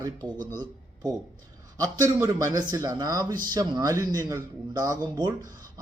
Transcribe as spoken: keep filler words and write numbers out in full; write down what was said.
പോകുന്നത് പോകും. അത്തരമൊരു മനസ്സിൽ അനാവശ്യ മാലിന്യങ്ങൾ ഉണ്ടാകുമ്പോൾ.